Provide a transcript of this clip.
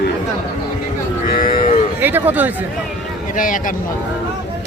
এইটা কত হয়েছে? এটা 51।